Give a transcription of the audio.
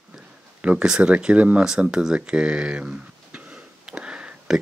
Lo que se requiere más antes de que